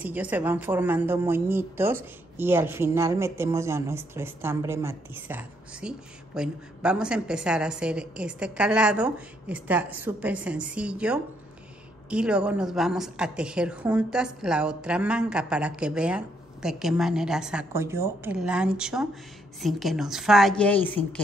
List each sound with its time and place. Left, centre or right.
0.0 s speech: centre